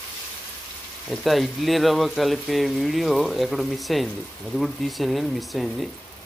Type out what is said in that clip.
అయితే ఆ ఇడ్లీ రవ్వ కలిపే వీడియో ఎక్కడ మిస్ అయింది, అది కూడా తీసాను కానీ మిస్ అయింది.